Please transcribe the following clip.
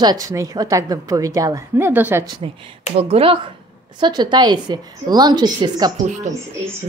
Rzeczny, o tak bym powiedziała, niedorzeczny, bo groch soczetaje się, łączy się z kapustą.